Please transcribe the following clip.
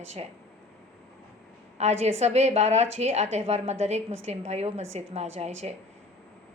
છે. આજે શબે બારાત છે. આ તહેવારમાં દરેક મુસ્લિમ ભાઈઓ મસ્જિદમાં જાય છે.